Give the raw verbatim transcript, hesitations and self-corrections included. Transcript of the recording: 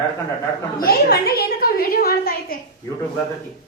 ಅಡ್ಡಾಡ್ಕೊಂಡು ಅಡ್ಡಾಡ್ಕೊಂಡು. ಏಯ್, ಅಣ್ಣ ಏನಕ್ಕ ವಿಡಿಯೋ ಮಾಡ್ತಾ ಐತೆ. ಯೂಟ್ಯೂಬ್ ಹಾಕಿ.